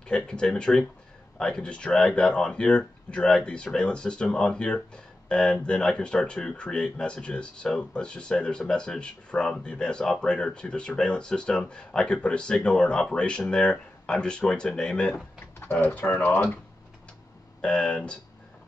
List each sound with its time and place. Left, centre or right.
0.0 s speech: centre
15.6 s speech: left
17.6 s speech: centre